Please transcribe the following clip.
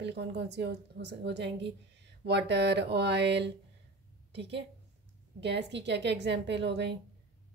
कौन कौन सी हो जाएंगी? वाटर, ऑयल, ठीक है। गैस की क्या क्या एग्जाम्पल हो गई?